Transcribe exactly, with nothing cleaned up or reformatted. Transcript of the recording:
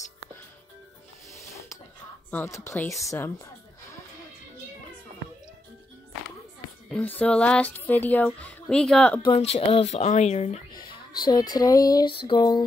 Well, to place them. So last video, we got a bunch of iron. So today's goal